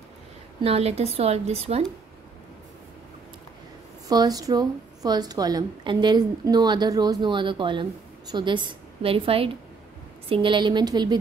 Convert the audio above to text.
Now let us solve this one. First row, first column, and there is no other rows, no other column. So this verified, single element will be.